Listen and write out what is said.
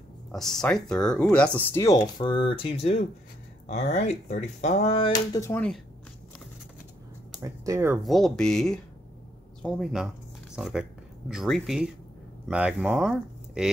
A Scyther. Ooh, that's a steal for Team 2. All right, 35 to 20. Right there, Vullaby. Is Vullaby? No, it's not a pick. Dreepy. Magmar.